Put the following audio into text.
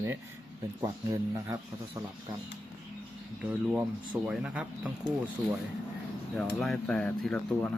นี้เป็นกวักเงินนะครับเขาจะสลับกัน โดยรวมสวยนะครับ ทั้งคู่สวย เดี๋ยวไล่แต่ทีละตัวนะ